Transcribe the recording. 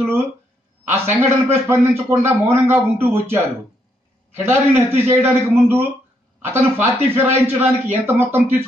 ఆ సంఘటనపై స్పందించకుండా మౌనంగా ఉంటూ వచ్చారు. కిడారిని హత్య చేయడానికి ముందు అతను పార్టీ ఫిరాయించడానికి ఎంత మొత్తం